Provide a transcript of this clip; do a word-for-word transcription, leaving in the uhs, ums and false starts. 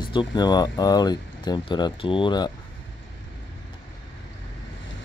Stupnjeva, ali temperatura.